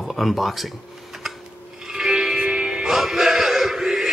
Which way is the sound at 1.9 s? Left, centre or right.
Centre.